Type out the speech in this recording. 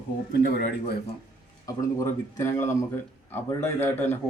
ഹോപ്പിന്റെ പരിപാടി പോയപ്പം അവിടുന്ന് കുറേ വിത്തിനങ്ങൾ നമുക്ക് അവരുടെ ഇതായിട്ട് തന്നെ.